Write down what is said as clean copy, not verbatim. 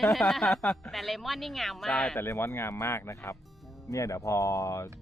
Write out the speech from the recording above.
แต่เลมอนนี่งามมาก ใช่แต่เลมอนงามมากนะครับ เนี่ยเดี๋ยวพอ